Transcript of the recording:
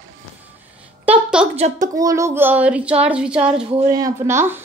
तब तक जब तक वो लोग रिचार्ज विचार्ज हो रहे हैं अपना।